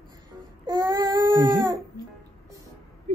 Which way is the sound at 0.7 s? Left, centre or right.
Centre.